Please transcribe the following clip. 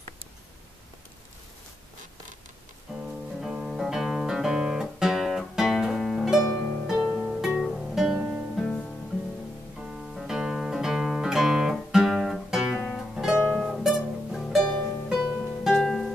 (no speech)